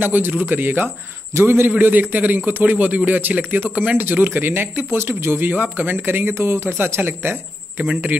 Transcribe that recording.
ना कोई जरूर करिएगा। जो भी मेरी वीडियो देखते हैं, अगर इनको थोड़ी बहुत भी वीडियो अच्छी लगती है तो कमेंट जरूर करिए, नेगेटिव पॉजिटिव जो भी हो आप कमेंट करेंगे तो थोड़ा सा अच्छा लगता है कमेंट रीड।